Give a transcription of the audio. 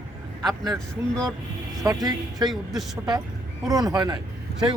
আপনার সুন্দর সঠিক সেই উদ্দেশ্যটা পূরণ হয় নাই। সেই।